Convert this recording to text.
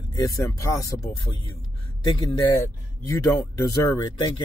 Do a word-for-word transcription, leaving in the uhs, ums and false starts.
it's impossible for you, thinking that you don't deserve it, thinking